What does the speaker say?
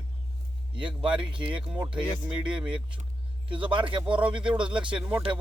एक बारीक आहे, एक मोठं, एक मीडियम, एक छोट. तिचं बारक्या पोरावर बी तेवढंच लक्ष आहे आणि मोठ्या.